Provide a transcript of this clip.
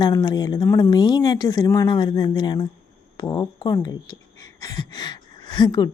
എന്താണെന്നറിയാലോ, നമ്മൾ മെയിനായിട്ട് സിനിമ കാണാൻ വരുന്നത് എന്തിനാണ്? പോപ്കോൺ കഴിക്കാൻ.